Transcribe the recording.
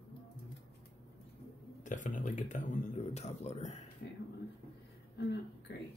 Definitely get that one into a top loader. Okay, hold on. I'm not great.